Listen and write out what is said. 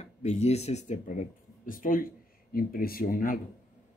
Belleza este aparato. Estoy impresionado.